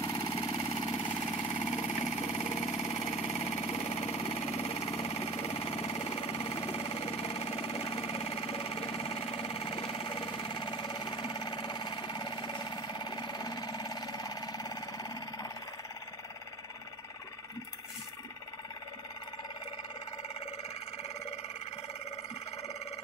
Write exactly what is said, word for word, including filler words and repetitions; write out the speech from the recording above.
(no speech)